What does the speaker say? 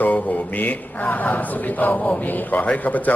โตโหมิ อะหังสุขิโตโหมิ ขอให้ข้าพเจ้า